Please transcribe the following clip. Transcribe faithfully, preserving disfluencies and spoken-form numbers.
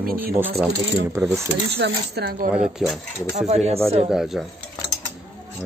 Vamos mostrar um pouquinho pra vocês. A gente vai mostrar agora. Olha aqui, ó, pra vocês verem a variedade, ó.